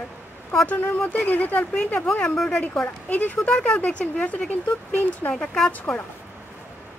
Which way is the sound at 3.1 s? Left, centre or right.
Left.